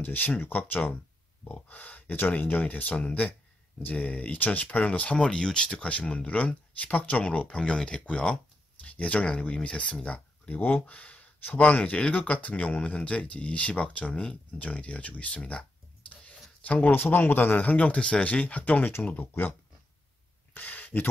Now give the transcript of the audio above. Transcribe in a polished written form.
이제 16학점 뭐 예전에 인정이 됐었는데 이제 2018년도 3월 이후 취득하신 분들은 10학점으로 변경이 됐고요. 예정이 아니고 이미 됐습니다. 그리고 소방 이제 1급 같은 경우는 현재 이제 20학점이 인정이 되어지고 있습니다. 참고로 소방보다는 환경테셋이 합격률이 좀 더 높고요. 이